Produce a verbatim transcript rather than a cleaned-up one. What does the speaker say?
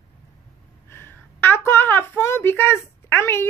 I call her phone because, I mean,